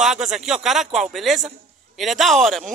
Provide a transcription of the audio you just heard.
Águas aqui, ó, Caraqual, beleza? Ele é da hora.